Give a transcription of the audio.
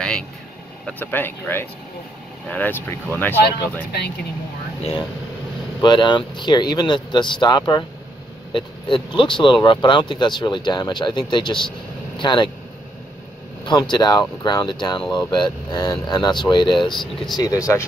Bank. That's a bank, right? Yeah, that's cool. Yeah, that's pretty cool. Nice old building. I don't know if it's a bank anymore. Yeah. But here, even the stopper, it looks a little rough, but I don't think that's really damaged. I think they just kind of pumped it out and ground it down a little bit, and that's the way it is. You can see there's actually